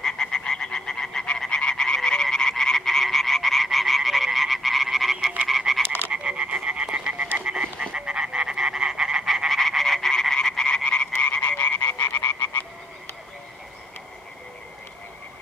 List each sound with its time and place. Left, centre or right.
0.0 s frog: centre
1.4 s croak: centre
6.1 s frog: centre
7.9 s croak: centre; by 12.1 s left